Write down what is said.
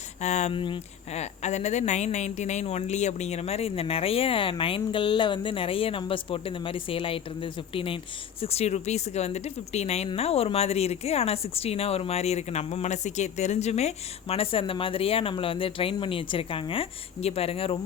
அது என்னது 999 ஒன்லி அப்படிங்கிற மாதிரி இந்த நிறைய நைன்களில் வந்து நிறைய நம்பர்ஸ் போட்டு இந்த மாதிரி சேல் ஆகிட்டு இருந்தது. 59 60 ருபீஸுக்கு வந்துட்டு 59னா ஒரு மாதிரி இருக்குது, ஆனால் 60னா ஒரு மாதிரி இருக்குது. நம்ம மனசுக்கே தெரிஞ்சுமே மனசு அந்த மாதிரியாக நம்மளை வந்து ட்ரெயின் பண்ணி வச்சுருக்காங்க. இங்கே பாருங்கள், ரொம்ப.